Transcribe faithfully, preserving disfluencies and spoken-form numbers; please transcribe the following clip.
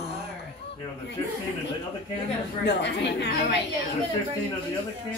All right. You know, the fifteen of the other candles? No. I know, I know. The fifteen of the other candles?